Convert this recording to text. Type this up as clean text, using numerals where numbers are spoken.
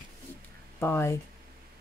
Bye.